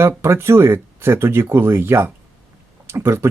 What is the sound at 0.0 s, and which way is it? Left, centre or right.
Speech, right.